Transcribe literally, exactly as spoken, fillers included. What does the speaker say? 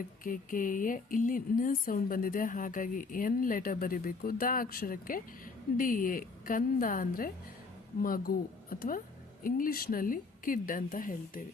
K K A. ಇಲ್ಲಿ ನ sound ಬಂದಿದೆ, ಹಾಗಾಗಿ ಎನ್ ಲೆಟರ್ ಬರಿಬೇಕು. The ಅಕ್ಷರಕ್ಕೆ ಡಿ ಎ. ಕಂದ ಅಂದರೆ ಮಗು ಅಥವಾ ಇಂಗ್ಲಿಷ್ನಲ್ಲಿ ಕಿಡ್ ಅಂತ ಹೇಳ್ತೇವೆ.